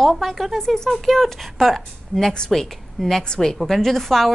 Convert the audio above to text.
Oh my goodness, he's so cute. But next week, we're going to do the flowers.